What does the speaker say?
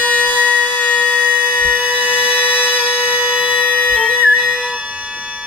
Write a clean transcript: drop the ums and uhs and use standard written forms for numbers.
(no speech)